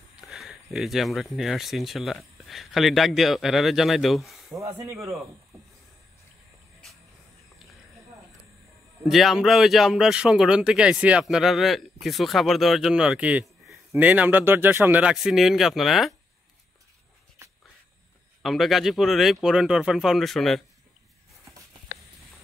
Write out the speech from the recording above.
এই যে আমরা নিয়ে আসছি ইনশাল্লাহ। খালি ডাক দিয়ে এরারে জানাই দেও যে আমরা ওই যে আমরা সংগঠন থেকে আইছি আপনারা কিছু খাবার দেওয়ার জন্য আর কি। নেন, আমরা দরজার সামনে রাখছি, নেন কি আপনারা? হ্যাঁ? আমরা গাজীপুরের এই পোরেন্ট অরফান ফাউন্ডেশনের।